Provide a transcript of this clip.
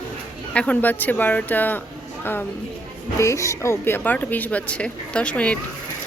এখন বাজছে 12টা 20, ও 12টা 20 বাজছে, 10 মিনিট।